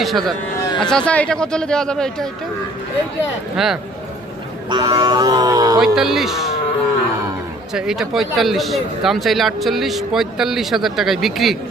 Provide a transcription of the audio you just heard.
হাজার। আচ্ছা আচ্ছা, এটা কত হলে দেওয়া যাবে? এটা এটা হ্যাঁ, 45। আচ্ছা, এটা 45, দাম চাইলে 48, 45,000 টাকায় বিক্রি।